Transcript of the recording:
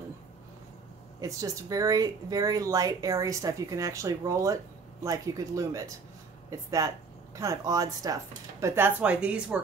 It's just very, very light, airy stuff. You can actually roll it like you could loom it. It's that kind of odd stuff. But that's why these work.